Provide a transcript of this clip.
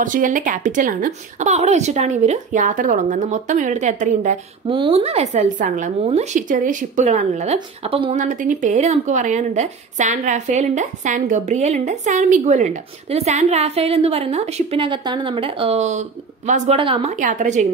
പോർച്ചുഗലിന്റെ ക്യാപിറ്റലാണ്. അപ്പോൾ അവിടെ വെച്ചിട്ടാണ് ഇവർ യാത്ര തുടങ്ങുന്നത്. മൊത്തം ഇവരുടെ എത്രയുണ്ട്? 3 വെസൽസ് ആണുള്ളത്, 3 ചെറിയ ഷിപ്പുകളാണുള്ളത്. അപ്പോൾ മൂന്നെണ്ണത്തിന്റെ പേര് നമുക്ക് പറയാനുണ്ട്. സാൻ റാഫേൽ ഉണ്ട്, സാൻ ഗബ്രിയേൽ ഉണ്ട്, സാൻ മിഗ്വൽ ഉണ്ട്. ഇതിൽ സാൻ റാഫേൽ എന്ന് പറയുന്ന ഷിപ്പിനകത്താണ് നമ്മുടെ വാസ്കോഡ ഗാമ യാത്ര ചെയ്യുന്നത്.